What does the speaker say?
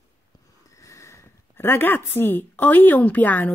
Ragazzi, ho io un piano.